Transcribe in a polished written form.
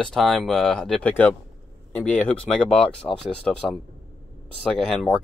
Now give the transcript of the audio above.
This time I did pick up NBA Hoops Megabox. Obviously this stuff's on secondhand market.